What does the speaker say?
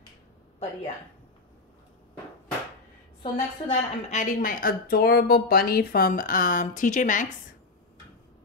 But yeah. So next to that, I'm adding my adorable bunny from TJ Maxx.